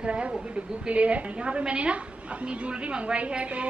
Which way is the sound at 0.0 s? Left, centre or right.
Right.